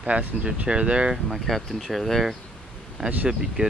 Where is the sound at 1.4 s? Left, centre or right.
Centre.